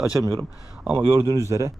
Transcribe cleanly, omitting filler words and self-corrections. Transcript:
Açamıyorum. Ama gördüğünüz üzere.